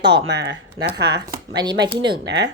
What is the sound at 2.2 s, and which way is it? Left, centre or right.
Speech, right.